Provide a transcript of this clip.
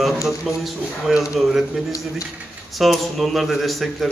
Rahatlatmalıyız, okuma yazma öğretmeliyiz dedik. Sağ olsun onlar da destekler.